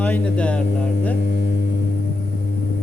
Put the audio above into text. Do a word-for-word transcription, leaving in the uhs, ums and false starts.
Aynı değerlerde.